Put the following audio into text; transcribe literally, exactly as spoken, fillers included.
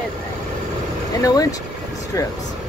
And the lint strips.